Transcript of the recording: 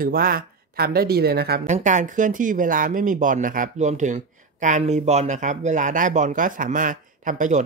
ถือว่าทำได้ดีเลยนะครับ ทั้งการเคลื่อนที่เวลาไม่มีบอลนะครับ รวมถึงการมีบอลนะครับ เวลาได้บอลก็สามารถทำประโยชน์